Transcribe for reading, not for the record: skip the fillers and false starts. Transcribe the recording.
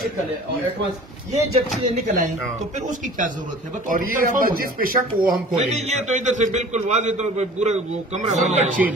और एडवांस ये जब चीजें निकल आई तो फिर उसकी क्या जरूरत है? और ये अब जिस पे शक वो हम खोलेंगे। नहीं, ये तो इधर से बिल्कुल वाज़ेह तौर पर पूरा वो कमरा।